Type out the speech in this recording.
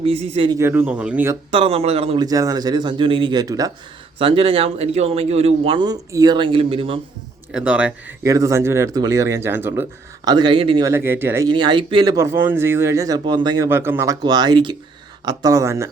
BCCI എനിക്ക് കേട്ടു തോന്നുള്ളൂ. ഇനി എത്ര നമ്മൾ കടന്ന് വിളിച്ചായിരുന്നാലും ശരി, സഞ്ജുവിനെ ഇനി കയറ്റില്ല. സഞ്ജുവിനെ എനിക്ക് തോന്നണമെങ്കിൽ ഒരു 1 ഇയറെങ്കിലും മിനിമം എന്താ പറയുക എടുത്ത് സഞ്ജുവിനെ എടുത്ത് വെളിയെറിയാൻ ചാൻസ് ഉണ്ട്. അത് കഴിഞ്ഞിട്ട് ഇനി വല്ല കയറ്റിയാലേ ഇനി IPL performance ചെയ്ത് കഴിഞ്ഞാൽ ചിലപ്പോൾ എന്തെങ്കിലും ഒക്കെ നടക്കുമായിരിക്കും, അത്ര തന്നെ.